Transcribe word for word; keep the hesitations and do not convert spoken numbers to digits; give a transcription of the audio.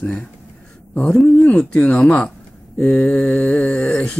ね。アルミニウムっていうのは、まあ、えー、非